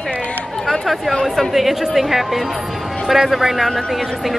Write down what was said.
Okay, I'll talk to y'all when something interesting happens. But as of right now, nothing interesting is